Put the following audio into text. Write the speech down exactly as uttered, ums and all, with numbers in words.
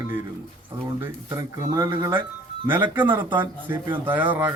വരുന്നു. അതുകൊണ്ട് ഇത്തരം ക്രിമിനലുകളെ നിലക്ക് നിർത്താൻ C P M തയ്യാറാകണം.